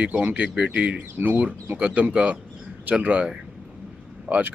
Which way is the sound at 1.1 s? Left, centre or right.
Right.